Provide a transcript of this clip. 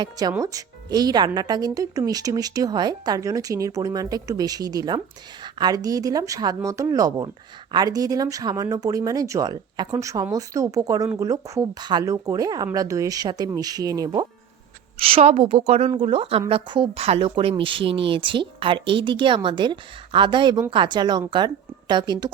1 চামচ। এই রান্নাটা কিন্তু একটু মিষ্টি মিষ্টি হয়, তার জন্য চিনির পরিমাণটা একটু বেশিই দিলাম। আর দিয়ে দিলাম স্বাদ মতন লবণ, আর দিয়ে দিলাম সামান্য পরিমাণে জল। এখন সমস্ত উপকরণগুলো খুব ভালো করে আমরা দইয়ের সাথে মিশিয়ে নেব। সব উপকরণগুলো আমরা খুব ভালো করে মিশিয়ে নিয়েছি। আর এই দিকে আমাদের আদা এবং কাঁচা লঙ্কাটা কিন্তু